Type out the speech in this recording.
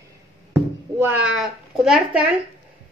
Waa qudaartan.